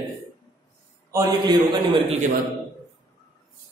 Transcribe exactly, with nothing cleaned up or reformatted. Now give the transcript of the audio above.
और ये क्लियर होगा न्यूमेरिकल के बाद।